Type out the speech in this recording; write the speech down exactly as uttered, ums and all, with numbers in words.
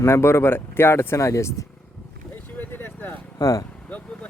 नाही, बरोबर आहे, ती अडचण आली असती. हां.